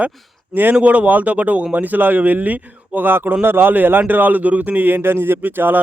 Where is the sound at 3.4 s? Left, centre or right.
Right.